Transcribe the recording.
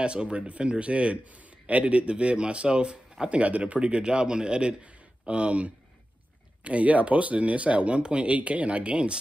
Over a defender's head. Edited the vid myself. I think I did a pretty good job on the edit. And yeah, I posted it and it's at 1.8K and I gained